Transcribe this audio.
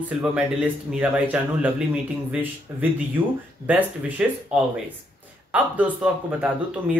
Silver medalist Mirabai Chanu, lovely meeting wish with you, best wishes always. अब दोस्तों आपको बता दूं तो।